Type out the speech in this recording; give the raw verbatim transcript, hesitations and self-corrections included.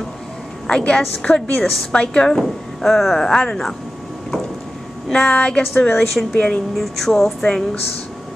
I guess could be the spiker. Uh, I don't know. Nah, I guess there really shouldn't be any neutral things.